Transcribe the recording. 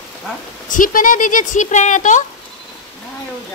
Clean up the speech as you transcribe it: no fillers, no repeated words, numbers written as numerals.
छिपने दीजिए, छिप रहे हैं तो।